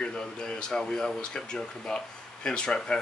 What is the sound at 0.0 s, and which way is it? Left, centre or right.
Speech, centre.